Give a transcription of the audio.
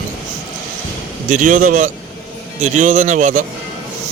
Duryodhanavadham.